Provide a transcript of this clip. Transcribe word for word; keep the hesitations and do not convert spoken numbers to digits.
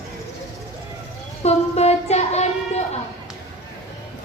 Pembacaan doa.